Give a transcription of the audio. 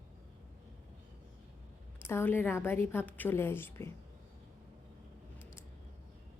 তাহলে রাবারি ভাব চলে আসবে।